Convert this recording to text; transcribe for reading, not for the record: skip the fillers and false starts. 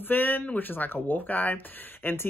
which is like a wolf guy, and T.